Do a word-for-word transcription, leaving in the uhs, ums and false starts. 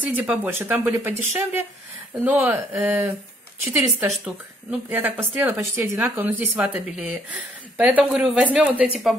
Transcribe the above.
Смотрите, побольше. Там были подешевле, но э, четыреста штук. Ну, я так посмотрела, почти одинаково, но здесь вата белее. Поэтому, говорю, возьмем вот эти побольше.